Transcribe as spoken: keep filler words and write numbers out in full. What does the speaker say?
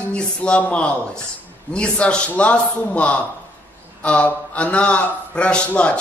Не сломалась, не сошла с ума. А она прошла.